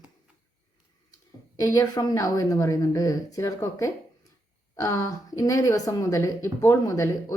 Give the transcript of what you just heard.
A year from now എന്ന് പറയുന്നുണ്ട്. ചിലർക്കൊക്കെ ഇന്നേ ദിവസം മുതൽ, ഇപ്പോൾ മുതൽ.